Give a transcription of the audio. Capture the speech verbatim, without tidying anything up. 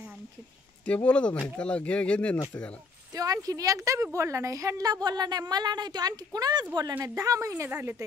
आणखी? ते बोलतच नाही, त्याला घे घेणं नसतं त्याला. तो आणखीन एकदा बी बोलला नाही, ह्यांना बोलला नाही, मला नाही, तो आणखी कुणालाच बोलला नाही. दहा महिने झाले ते.